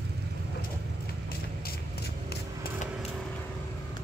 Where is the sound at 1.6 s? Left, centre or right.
Left.